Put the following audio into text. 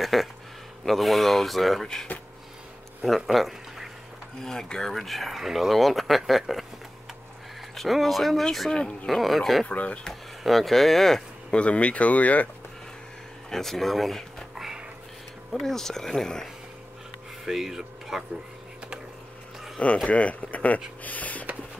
Another one of those. Garbage. Yeah, garbage. Another one. Oh, what's that? That's oh, okay. For that. Okay, yeah. With a Miku, yeah. That's another one. What is that anyway? Phase Apocrypha. Okay.